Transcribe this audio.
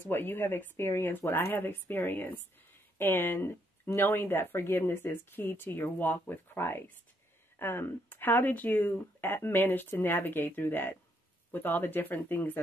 What you have experienced, what I have experienced, and knowing that forgiveness is key to your walk with Christ. How did you manage to navigate through that with all the different things that